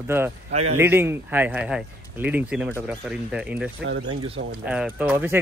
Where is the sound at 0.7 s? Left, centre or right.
Centre.